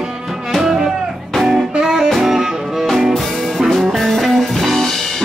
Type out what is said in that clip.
(no speech)